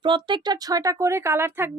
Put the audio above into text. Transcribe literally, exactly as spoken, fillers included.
প্রত্যেকটা ছয়টা করে কালার থাকবে।